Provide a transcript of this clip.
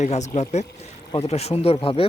এই গাছগুলোতে কতটা সুন্দরভাবে।